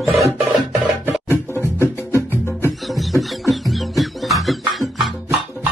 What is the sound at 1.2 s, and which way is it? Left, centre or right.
Music, left.